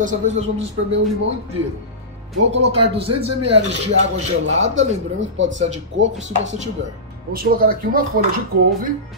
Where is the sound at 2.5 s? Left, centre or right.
Right.